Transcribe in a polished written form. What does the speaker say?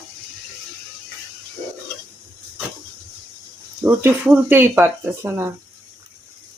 রুটি ফুলতেই পারতেছে না।